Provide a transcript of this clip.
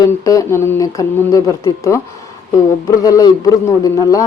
ನನಗೆ ಕಣ್ಮುಂದೆ ಬರ್ತಿತ್ತು. ಒಬ್ರದಲ್ಲ ಇಬ್ರದ್ದು ನೋಡಿನಲ್ಲ.